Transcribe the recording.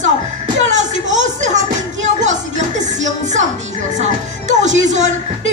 走，这若是无适合物件，我是用得生产伫后头。到时阵，你。